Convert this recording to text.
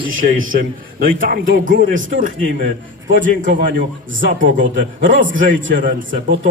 Dzisiejszym. No i tam do góry szturchnijmy w podziękowaniu za pogodę. Rozgrzejcie ręce, bo to